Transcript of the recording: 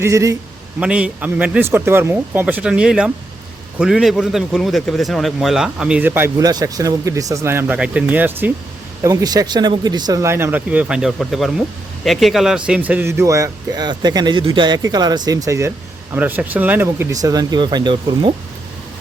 যদি মানে আমি মেনটেন্স করতে পারবো। কম্প্রেসারটা নিয়ে এলাম, খুলিও এই পর্যন্ত আমি খুলবো। দেখতে পেতেছেন অনেক ময়লা। আমি এই যে পাইপগুলো সেকশন এবং কি ডিসচার্জ লাইন আমরা গাইডটা নিয়ে আসছি, এবং কি সেকশন এবং কি ডিসচার্জ লাইন আমরা কীভাবে ফাইন্ড আউট করতে পারবো। একই কালার সেম সাইজের যদি দেখেন, এই যে দুইটা একই কালারের সেম সাইজের, আমরা সেকশন লাইন এবং কি ডিসচার্জ লাইন কীভাবে ফাইন্ড আউট করবো।